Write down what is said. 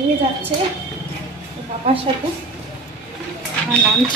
নিয়ে যাচ্ছে পাপার সাথে। আমার লাঞ্চ।